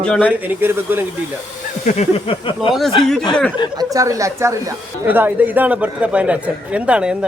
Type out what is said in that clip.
എനിക്കൊരു ബെഗുലം കിട്ടിയില്ല. അച്ചാറില്ല, അച്ചാറില്ല. ഇതാണ് ബർത്ത്ഡേ പയ്യന്റെ അച്ഛൻ. എന്താണ്?